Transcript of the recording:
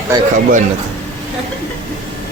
કઈ ખબર નથી.